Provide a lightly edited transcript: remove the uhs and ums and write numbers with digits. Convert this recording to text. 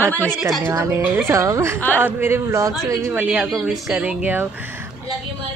बहुत मिस करने वाले हैं सब, और मेरे व्लॉग्स में भी मलिहा को मिस करेंगे अब।